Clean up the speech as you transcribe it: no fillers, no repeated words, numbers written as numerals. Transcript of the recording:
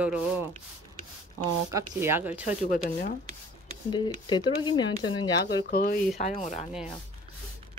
깍지 약을 쳐주거든요. 근데 되도록이면 저는 약을 거의 사용을 안 해요.